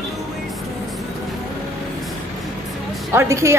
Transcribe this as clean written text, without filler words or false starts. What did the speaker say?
और देखिए।